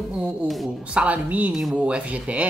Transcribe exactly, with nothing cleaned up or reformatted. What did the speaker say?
O, o, o salário mínimo, o F G T